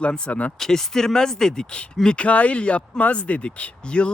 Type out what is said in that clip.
Lan sana. Kestirmez dedik. Mikail yapmaz dedik.